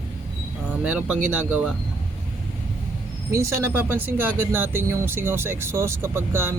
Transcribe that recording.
Meron pang ginagawa. Minsan napapansin kaagad natin yung singaw sa exhaust kapag ka